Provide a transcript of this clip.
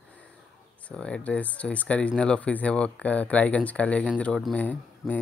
सो address जो इसका regional office है वो क्राईगंज कालियागंज रोड में है। मैं